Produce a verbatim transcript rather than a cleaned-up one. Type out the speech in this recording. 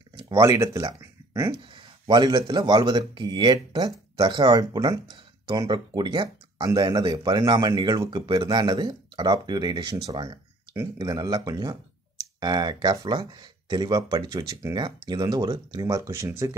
வாழிடத்தில் வாழிடத்தில் வாழ்வதற்கு ஏற்ற தகவமைப்புடன் தோன்றக்கூடிய அந்த என்னது பரிணாம நிகழ்வுக்கு பேர் தான் என்னது அடாப்டிவ் ரேடியேஷன் சொல்கிறாங்க. இதை நல்லா கொஞ்சம் கேர்ஃபுல்லாக தெளிவாக படித்து வச்சுக்கோங்க. இது வந்து ஒரு three mark questions.